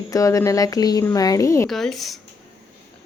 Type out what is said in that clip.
ಅದನ್ನೆಲ್ಲ ಕ್ಲೀನ್ ಮಾಡಿ. ಗರ್ಲ್ಸ್.